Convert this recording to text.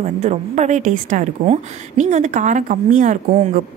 வந்து ரொம்பவே டேஸ்ட்டாக இருக்கும். நீங்கள் வந்து காரம் கம்மியாக இருக்கும் உங்கள்.